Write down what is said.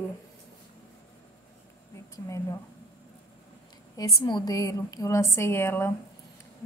Ver aqui melhor. Esse modelo, eu lancei ela.